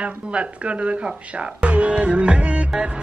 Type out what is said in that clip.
Let's go to the coffee shop.